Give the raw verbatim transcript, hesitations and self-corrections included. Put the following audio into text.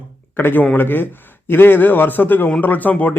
கிடைக்கும் உங்களுக்கு. இதே இது வருஷத்துக்கு ஒன்றரை லட்சம் போட்டு.